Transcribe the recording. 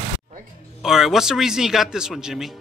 All right, what's the reason you got this one, Jimmy?